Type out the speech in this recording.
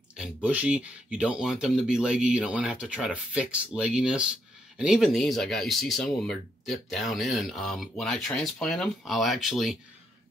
and bushy. You don't want them to be leggy. You don't want to have to try to fix legginess. And even these I got, you see some of them are dipped down in. When I transplant them, I'll actually